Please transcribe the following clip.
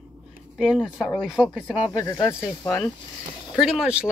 bin. It's not really focusing on, but it does say fun. Pretty much.